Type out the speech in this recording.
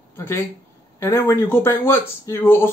Okay, and then when you go backwards, it will also